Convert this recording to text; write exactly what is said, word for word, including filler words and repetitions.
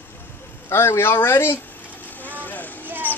All right, we all ready? Yeah.